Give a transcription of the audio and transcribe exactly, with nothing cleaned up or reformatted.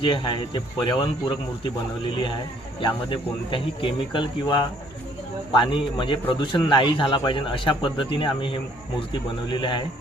जे आहे ते पर्यावरणपूरक मूर्ती बनवलेली आहे. यामध्ये कोणत्याही केमिकल किंवा पाणी म्हणजे प्रदूषण नाही झाला पाहिजे अशा पद्धतीने आम्ही हे मूर्ती बनवलेली आहे.